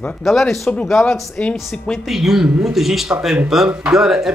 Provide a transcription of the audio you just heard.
Né? Galera, e sobre o Galaxy M51, muita gente está perguntando. Galera, é